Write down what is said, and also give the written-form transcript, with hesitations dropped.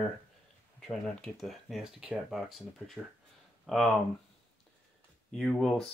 I try not to get the nasty cat box in the picture. You will